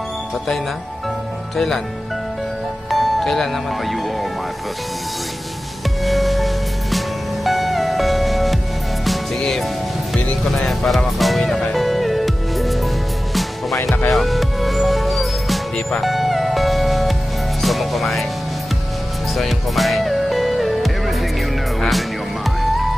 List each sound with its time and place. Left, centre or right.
2.9 s speech: centre
6.0 s music: centre
17.6 s speech: centre
19.3 s music: centre